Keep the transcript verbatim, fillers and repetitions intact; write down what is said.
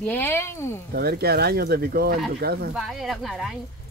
Bien. A ver qué araño te picó en tu casa. Vaya, era un araño.